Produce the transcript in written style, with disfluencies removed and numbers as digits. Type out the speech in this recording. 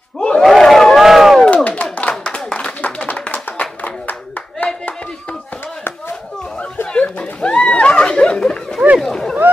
Ei, tem nem discussão.